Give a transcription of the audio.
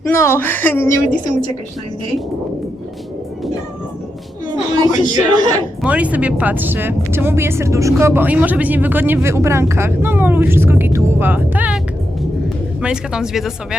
No, nie chcę uciekać przynajmniej. Molly sobie patrzy. Czemu bije serduszko? Bo im może być niewygodnie w ubrankach. No Molu i wszystko gituwa, tak? Maliska tam zwiedza sobie.